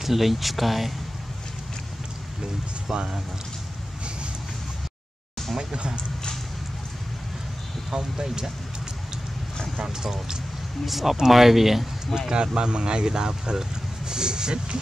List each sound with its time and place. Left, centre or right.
0.0 s speech: centre
2.9 s speech: right
5.6 s speech: right
7.9 s speech: right
10.9 s speech: centre
12.2 s speech: right